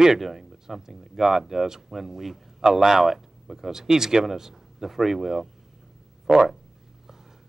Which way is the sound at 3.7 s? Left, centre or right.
Centre.